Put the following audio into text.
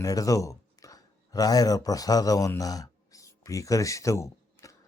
ನಡೆದು ರಾಯರ ಪ್ರಸಾದವನ್ನು ಸ್ವೀಕರಿಸಿದೆವು.